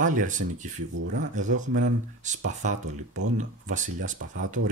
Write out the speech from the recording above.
Άλλη αρσενική φιγούρα. Εδώ έχουμε έναν σπαθάτο λοιπόν, βασιλιά σπαθάτο.